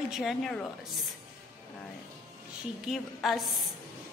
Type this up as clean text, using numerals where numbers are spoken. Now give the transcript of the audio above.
Generous. She give us.